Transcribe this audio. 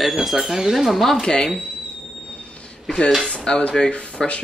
I started crying, but then my mom came because I was very frustrated.